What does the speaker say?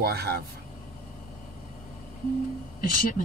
I have? A shipment.